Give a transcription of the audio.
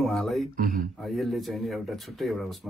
उहाँलाई यसले चाहिँ नि एउटा छुट्टै एउटा उसमा।